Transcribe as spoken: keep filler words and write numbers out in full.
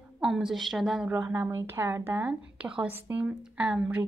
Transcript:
آموزش دادن و راهنمایی کردن که خواستیم امری.